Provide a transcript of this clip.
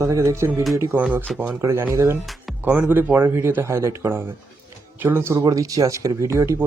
থেকে দেখছেন ভিডিওটি কমেন্ট বক্সে কমেন্ট করে জানিয়ে দেবেন। কমেন্টগুলি পরের ভিডিওতে হাইলাইট করা হবে। চলুন শুরু করে দিচ্ছি আজকের ভিডিওটি।